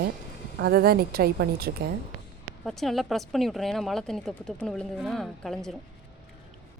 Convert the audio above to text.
அதை தான் இன்றைக்கி ட்ரை பண்ணிகிட்ருக்கேன். வச்சு நல்லா ப்ரெஸ் பண்ணி விட்றேன். ஏன்னா மழை தண்ணி தொப்பு தொப்புன்னு விழுந்ததுன்னா களைஞ்சிரும்.